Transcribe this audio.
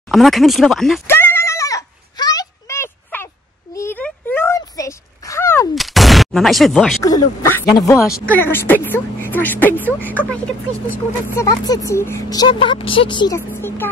Oh, Mama, können wir nicht lieber woanders? Halt mich fest! Lidl lohnt sich. Komm! Mama, ich will Wurst. Gulolo, was? Ja, eine Wurst. Gulolo, spinnst du? Sag mal, spinnst du? Guck mal, hier gibt's richtig gutes Cevapcici. Cevapcici, das ist vegan.